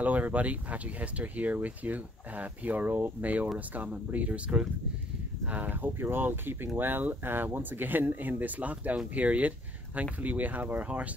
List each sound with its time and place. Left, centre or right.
0.0 s speech: right